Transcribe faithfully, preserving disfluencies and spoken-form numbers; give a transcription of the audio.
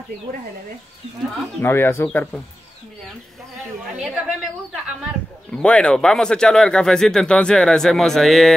Figura se le ve. No había azúcar, pues. A mí el café me gusta amargo. Bueno, vamos a echarlo al cafecito entonces. Agradecemos ahí.